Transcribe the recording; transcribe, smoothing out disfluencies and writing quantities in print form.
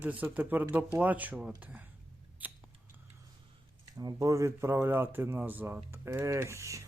Прийдеться тепер доплачувати. Або відправляти назад. Ех.